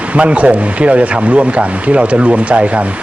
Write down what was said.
มั่นคงที่เราจะทำร่วมกัน ที่เราจะรวมใจกัน